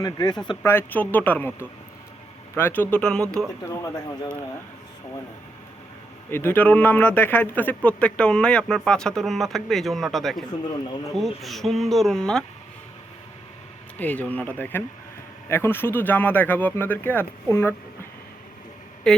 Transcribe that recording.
Dress আছে প্রায় 14টার মতো, প্রায় 14টার মতো। প্রত্যেকটা ওড়না দেখানো যাবে না, সময় নাই। এই দুইটার ওড়না আমরা দেখাই দিতেছি, প্রত্যেকটা ওড়নাই আপনার 5 হাতের ওড়না থাকবে। এই যে ওড়নাটা দেখেন, খুব সুন্দর ওড়না, খুব সুন্দর ওড়না। এই যে ওড়নাটা দেখেন। এখন শুধু জামা দেখাবো আপনাদেরকে, আর ওড়না। এই।